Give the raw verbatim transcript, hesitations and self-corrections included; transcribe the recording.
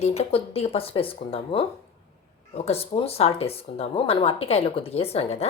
దీంట్లో కొద్దిగా పసుపు వేసుకుందాము. ఒక స్పూన్ సాల్ట్ వేసుకుందాము. మనం అరటికాయలో కొద్దిగా వేసినాం కదా.